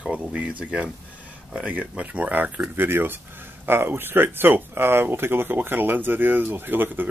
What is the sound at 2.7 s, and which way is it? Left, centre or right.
Speech, right.